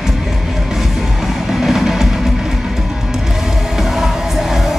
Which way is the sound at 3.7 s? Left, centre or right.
Centre.